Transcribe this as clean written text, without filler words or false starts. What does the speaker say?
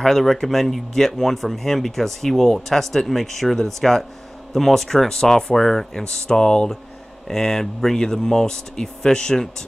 Highly recommend you get one from him because he will test it and make sure that it's got the most current software installed and bring you the most efficient